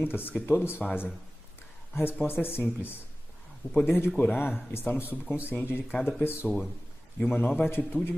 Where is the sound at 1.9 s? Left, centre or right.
Left.